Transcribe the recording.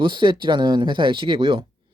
노스엣지라는 회사의 시계고요.